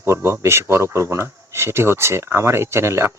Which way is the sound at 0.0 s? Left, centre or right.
Right.